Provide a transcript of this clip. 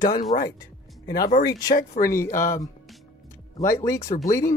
done right. And I've already checked for any light leaks or bleeding.